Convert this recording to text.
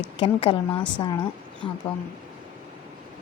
Chicken കൽമാസാണ്. അപ്പം.